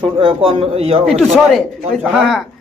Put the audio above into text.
কম একটু সরে। কম হ্যাঁ।